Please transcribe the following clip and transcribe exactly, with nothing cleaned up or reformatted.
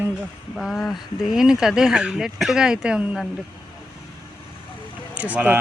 బా, దేనికి అదే హైలైట్గా అయితే ఉందండి. చూసుకో.